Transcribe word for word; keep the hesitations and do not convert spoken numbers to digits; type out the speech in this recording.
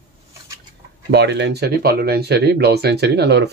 பாடி line சரி, பல்லு line சரி, ப்ளவுஸ் லைன் சரி, நல்ல ஒரு.